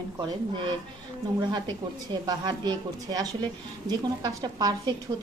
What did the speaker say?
করেন যে নোংরা হাতে করছে বা হাত দিয়ে করছে। আসলে যে কোনো কাজটা পারফেক্ট হতে।